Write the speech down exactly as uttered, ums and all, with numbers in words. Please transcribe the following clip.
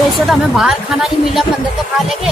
वैसे तो हमें बाहर खाना नहीं मिला, हम अंदर तो खा लेंगे।